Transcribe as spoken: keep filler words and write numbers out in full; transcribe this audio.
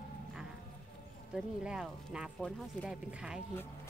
อ่า ตัวนี้แล้วหน้าฝนเฮาสิได้เป็นขายเห็ด